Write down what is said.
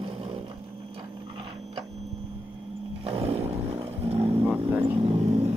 Вот так.